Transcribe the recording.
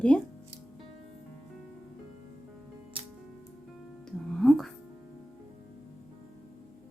Так.